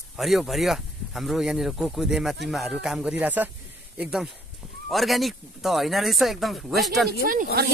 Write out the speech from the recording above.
हरियो भरियो हाम्रो यहाँनिर कोकु देमा तिमाहरू काम गरिरहेछ। एकदम अर्ग्यानिक त होइन रहेछ, एकदम वेस्टर्न।